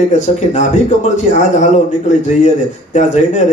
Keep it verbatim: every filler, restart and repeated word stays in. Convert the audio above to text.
કે સખી નાભી કમળથી આજ હાલો નીકળી જઈએ રે, ત્યાં જઈને.